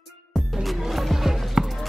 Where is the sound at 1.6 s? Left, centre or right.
Centre.